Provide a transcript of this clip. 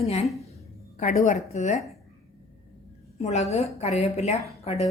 ഞാൻ കടുക് വറുത്തത്, മുളക്, കറിവേപ്പില, കടുക്.